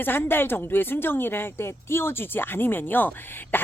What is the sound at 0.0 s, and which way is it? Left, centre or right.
Speech, left.